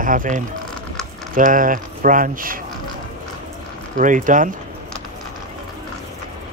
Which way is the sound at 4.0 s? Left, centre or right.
Right.